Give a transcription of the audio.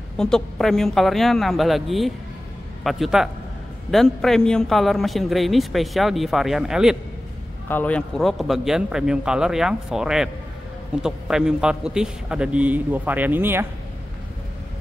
Untuk premium colornya nambah lagi 4 juta. Dan premium color machine grey ini spesial di varian Elite. Kalau yang Kuro kebagian premium color yang Soul Red. Untuk premium color putih ada di dua varian ini ya.